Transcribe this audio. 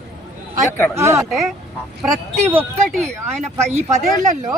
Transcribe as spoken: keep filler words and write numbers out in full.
ఆ, అంటే ప్రతి ఒక్కటి ఆయన ప- ఈ పదేళ్లలో.